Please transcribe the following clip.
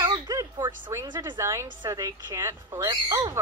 Good porch swings are designed so they can't flip over.